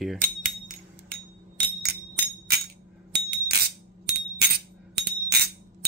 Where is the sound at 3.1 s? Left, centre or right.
Right.